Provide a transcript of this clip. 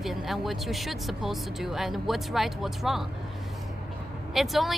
in and what you should supposed to do and what's right, what's wrong. It's only